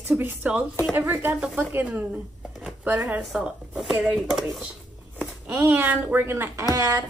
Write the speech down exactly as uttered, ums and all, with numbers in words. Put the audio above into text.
To be salty. I forgot the fucking butter had salt. Okay, there you go, bitch. And we're gonna add.